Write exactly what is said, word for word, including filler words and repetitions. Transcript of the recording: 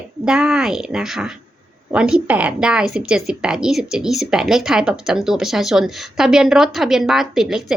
ได้นะคะ วันที่ แปด ได้ สิบเจ็ด สิบแปด ยี่สิบเจ็ด ยี่สิบแปด เลขท้ายบัตรประจำตัวประชาชน ทะเบียนรถทะเบียนบ้านติดเลข